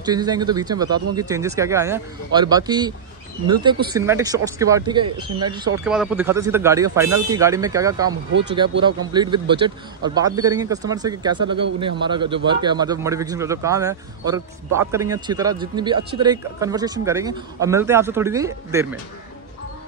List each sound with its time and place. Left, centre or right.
0.0 s speech: centre
5.9 s speech: centre
8.1 s speech: right
8.8 s speech: centre